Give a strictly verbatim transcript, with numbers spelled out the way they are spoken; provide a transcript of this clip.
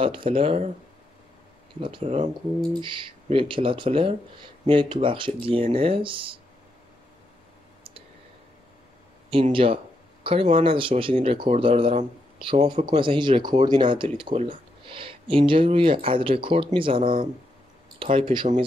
Cloudflare، Cloudflare هم کوش؟ روی Cloudflare میایید تو بخش DNS. اینجا کاری با من نداشته باشید، این رکورد رو دارم. شما فکر کنید اصلا هیچ رکوردی ندارید کلا. اینجا روی add record می‌زنم، تایپش رو.